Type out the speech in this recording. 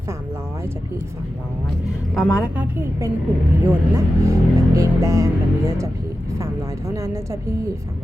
300จ้ะพี่300ต่อมานะคะพี่เป็นหุ่นยนต์นะกางเกงแดงแบบนี้นะจ๊ะพี่300เท่านั้นนะจ๊ะพี่